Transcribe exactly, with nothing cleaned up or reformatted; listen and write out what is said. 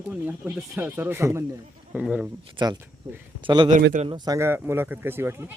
कोणी, आपण तर स- सर्वसामान्य आहे. बरोबर, चालतं. हो. चला तर मित्रांनो, सांगा मुलाखत कशी वाटली.